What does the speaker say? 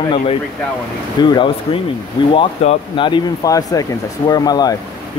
From the lake. Freaked out when he Dude, I was screaming. We walked up, not even 5 seconds, I swear on my life.